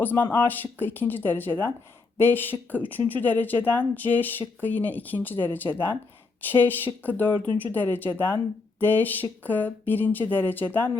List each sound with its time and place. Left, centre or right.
0.0 s speech: left